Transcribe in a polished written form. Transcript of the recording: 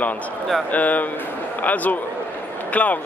Ja. Also klar,